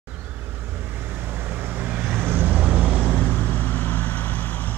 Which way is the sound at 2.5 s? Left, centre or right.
Centre.